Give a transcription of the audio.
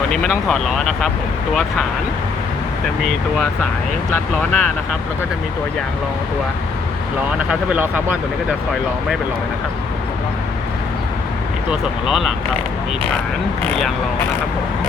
ตัวนี้ไม่ต้องถอดล้อนะครับผมตัวฐาน จะมีตัวสายรัดล้อหน้านะครับ แล้วก็จะมีตัวยางรองตัว ล้อนะครับ ถ้าเป็นล้อคาร์บอนตัวนี้ก็จะคอยรองไม่เป็นรอยนะครับ นี่ตัวส่วนของล้อหลังครับ มีฐานมียางรองนะครับผม